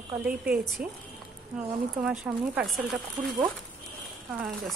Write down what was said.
সকালেই পেয়েছি। আমি তোমার সামনে পার্সেলটা খুলবো। জাস্ট।